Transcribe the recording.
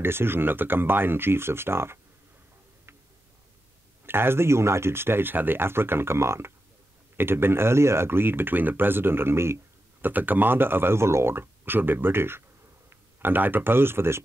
Decision of the Combined Chiefs of Staff. As the United States had the African Command, it had been earlier agreed between the President and me that the commander of Overlord should be British, and I proposed for this